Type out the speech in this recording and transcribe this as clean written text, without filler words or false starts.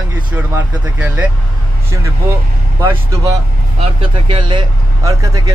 Geçiyorum arka tekerle. Şimdi bu baş duba arka tekerle.